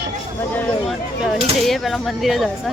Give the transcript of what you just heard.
બજારમાં જઈએ, પહેલાં મંદિરે દર્શન.